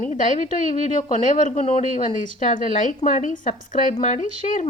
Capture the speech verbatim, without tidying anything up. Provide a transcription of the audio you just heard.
ದಯವಿಟ್ಟು ಈ ವಿಡಿಯೋ ಕೊನೆವರೆಗೂ ನೋಡಿ. ಒಂದು ಇಷ್ಟ ಆದರೆ ಲೈಕ್ ಮಾಡಿ, ಸಬ್ಸ್ಕ್ರೈಬ್ ಮಾಡಿ, ಶೇರ್.